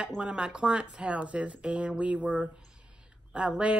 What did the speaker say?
At one of my clients' houses, and I left.